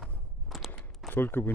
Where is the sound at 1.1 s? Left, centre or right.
Left.